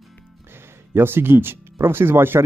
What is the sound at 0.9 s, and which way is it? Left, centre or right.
Speech, right.